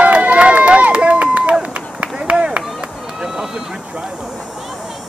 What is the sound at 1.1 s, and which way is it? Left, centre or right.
Run, right.